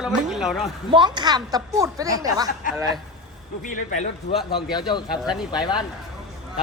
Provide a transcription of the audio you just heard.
เราไม่กินเราเนาะ มองข้ามตะปูดไปได้ยังไงวะ อะไร ลูกพี่เลยไปรถทัวร์สองแถวเจ้าขับคันนี้ไปบ้าน